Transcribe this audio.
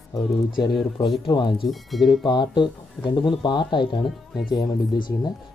ഒരു ചെറിയൊരു പ്രൊജക്ടർ വാങ്ങിച്ചു. ഇതൊരു പാർട്ട് 2-3 പാർട്ടായിട്ടാണ് ഞാൻ ചെയ്യാൻ വേണ്ടി ഉദ്ദേശിക്കുന്നത്.